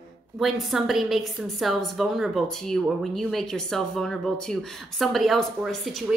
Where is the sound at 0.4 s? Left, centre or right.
Centre.